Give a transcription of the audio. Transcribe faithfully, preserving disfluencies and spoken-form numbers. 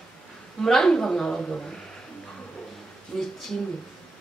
Muranyumva mwa bagabo? Ni kimwe.